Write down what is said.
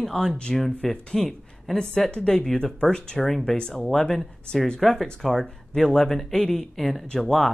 On June 15th and is set to debut the first Turing-based 11 series graphics card, the 1180, in July.